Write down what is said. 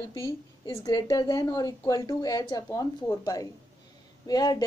P is greater than or equal to h upon 4 pi, where.